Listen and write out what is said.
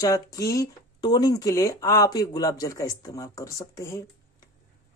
की टोनिंग के लिए आप ये गुलाब जल का इस्तेमाल कर सकते हैं।